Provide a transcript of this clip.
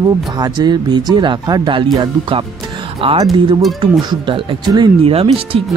ভেজে রাখা dahlia 2 cup, আর দিয়ে দেবো একটু মুসুর ডাল। অ্যাকচুয়ালি নিরামিষ ঠিক।